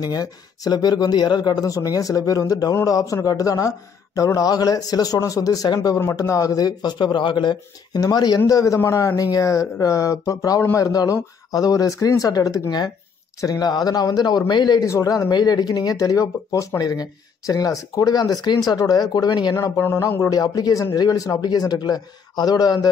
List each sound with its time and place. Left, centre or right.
0.0 s speech: left
8.0 s speech: left
8.5 s speech: left
10.6 s speech: left
10.9 s speech: left
14.9 s speech: left
19.8 s speech: left
20.3 s speech: left